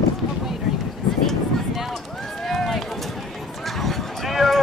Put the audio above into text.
Gio.